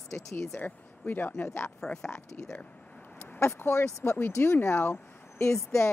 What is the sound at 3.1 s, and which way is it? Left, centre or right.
Speech, left.